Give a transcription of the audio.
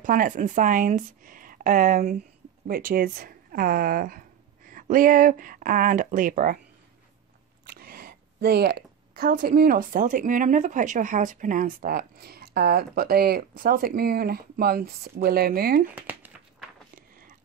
Planets and signs, which is Leo and Libra. The Celtic moon or Celtic moon, I'm never quite sure how to pronounce that. But the Celtic moon months, Willow Moon.